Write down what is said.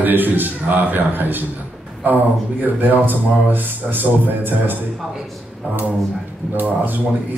这些讯息，然后他非常开心的。 We get a day off tomorrow. That's so fantastic. I just want to eat.